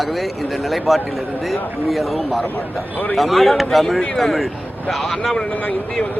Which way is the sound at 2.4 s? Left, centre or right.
Left.